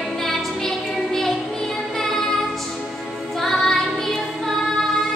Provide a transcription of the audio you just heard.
Matchmaker, make me a match. Find me a find.